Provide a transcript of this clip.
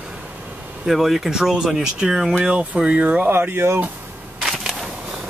You have all your controls on your steering wheel for your audio.